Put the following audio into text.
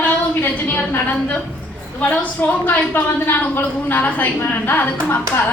இவ்வளவு பிரச்சனைகள் நடந்து இவ்வளவு ஸ்ட்ராங்காக இப்போ வந்து நான் உங்களுக்கு முன்னால் கதைக்கிறேன்டா, அதுக்கும் அப்பா.